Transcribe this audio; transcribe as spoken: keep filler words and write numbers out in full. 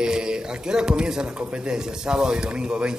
Eh, ¿A qué hora comienzan las competencias? Sábado y domingo veinte.